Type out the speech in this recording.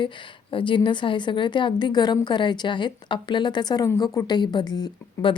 जिन्नस आहे सगळे ते अगदी गरम करायचे आहेत. आपल्याला त्याचा रंग कुठेही बदल.